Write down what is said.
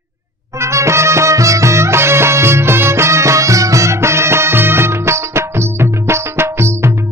(no speech)